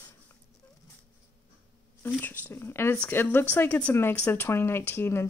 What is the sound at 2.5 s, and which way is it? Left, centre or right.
Speech, left.